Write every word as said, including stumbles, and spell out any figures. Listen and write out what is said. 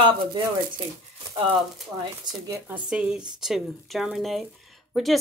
Probability of like to get my seeds to germinate. We just